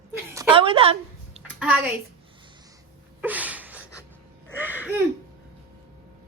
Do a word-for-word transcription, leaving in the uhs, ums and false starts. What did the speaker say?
Amrita. હા guys.